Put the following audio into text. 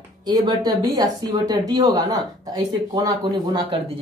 ए बटे बी या सी बटे डी होगा ना, तो ऐसे कोना कोनी गुना कर दीजिए।